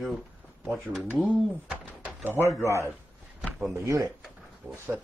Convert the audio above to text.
Once you remove the hard drive from the unit, we'll set